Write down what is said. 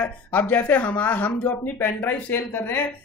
अब जैसे हम जो अपनी pen drive cell कर रहे हैं,